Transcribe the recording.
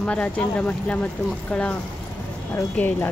ಚಾಮರಾಜೇಂದ್ರ ಮಹಿಳಾ ಮತ್ತು ಮಕ್ಕಳ ಆರೋಗ್ಯ ಇಲಾಖೆ.